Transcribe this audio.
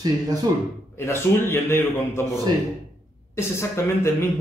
Sí, el azul. El azul y el negro con tambor rojo. Es exactamente el mismo.